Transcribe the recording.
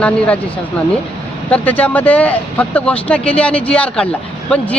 आणि राज्य शासनाने, तर त्याच्यामध्ये फक्त घोषणा केली आणि GR काढला, पण जी.